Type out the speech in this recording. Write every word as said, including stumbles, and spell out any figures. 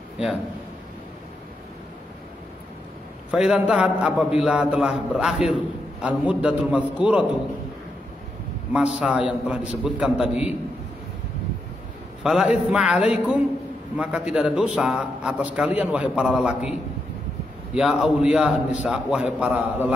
Ya. Fa idza intahat, apabila telah berakhir al-muddatul mazkuratu, masa yang telah disebutkan tadi, fala itsma 'alaikum, maka tidak ada dosa atas kalian wahai para lelaki, ya auliya an-nisa, wahai para lelaki.